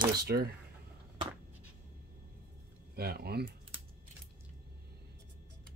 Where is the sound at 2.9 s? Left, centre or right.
Right.